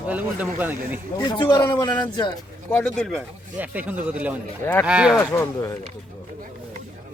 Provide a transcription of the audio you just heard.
উল্টা মুখ বানাইলেনি। কিচ্ছু করে না, বানান আনছে কয়টা তুলবে? একটাই সুন্দর করে দিলাম। একটি সুন্দর হয়ে গেছে।